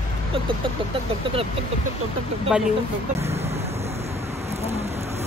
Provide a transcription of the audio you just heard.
Baliw.